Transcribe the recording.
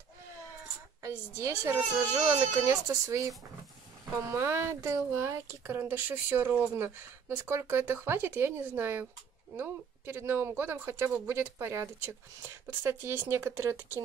А здесь я разложила наконец-то свои помады, лаки, карандаши, все ровно. Насколько это хватит, я не знаю. Ну, перед Новым годом хотя бы будет порядочек. Тут, кстати, есть некоторые такие.